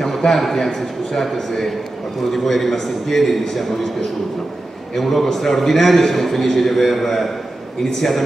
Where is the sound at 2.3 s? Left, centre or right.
Centre.